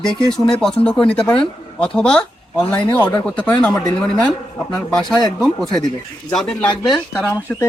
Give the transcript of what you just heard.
দেখে শুনে পছন্দ করে নিতে পারেন, অথবা অনলাইনে অর্ডার করতে পারেন। আমার ডেলিভারি ম্যান আপনার বাসায় একদম পৌঁছায় দিবে। যাদের লাগবে তারা আমার সাথে।